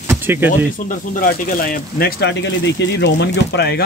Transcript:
बहुत ही ठीक है जी। सुंदर सुंदर आर्टिकल आए हैं। नेक्स्ट आर्टिकल ये देखिए जी, रोमन के ऊपर आएगा।